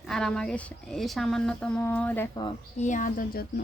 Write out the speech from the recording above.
আর আমাকে এই সামান্যতম দেখো কি আদর যত্ন।